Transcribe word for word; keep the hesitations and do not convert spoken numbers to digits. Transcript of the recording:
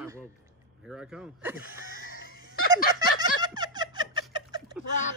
Well, here I come.